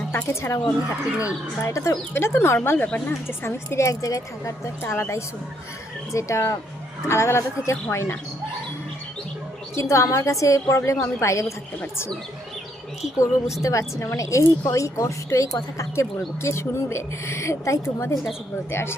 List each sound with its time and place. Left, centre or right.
0.3 s speech: left
2.1 s speech: left
2.6 s speech: left
3.1 s speech: left
4.8 s speech: left
9.9 s speech: left
13.1 s speech: left